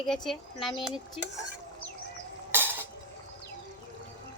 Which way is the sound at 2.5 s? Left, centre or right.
Centre.